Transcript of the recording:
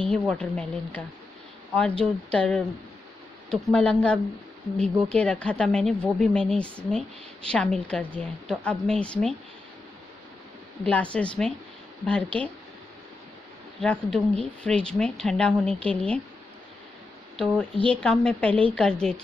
ये वाटरमेलन का। और जो तुकमलंगा भिगो के रखा था मैंने, वो भी मैंने इसमें शामिल कर दिया है। तो अब मैं इसमें ग्लासेस में भर के रख दूंगी फ्रिज में ठंडा होने के लिए। तो ये काम मैं पहले ही कर देती।